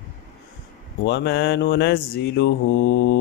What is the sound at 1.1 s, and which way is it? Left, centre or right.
Mantra, left.